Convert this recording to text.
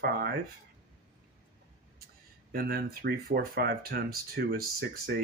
5. And then 3, 4, 5 times 2 is 6, 8,